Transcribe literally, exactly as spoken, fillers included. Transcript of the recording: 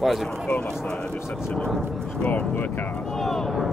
Why is it? On the phone last night, I just said to him, just go on, work hard.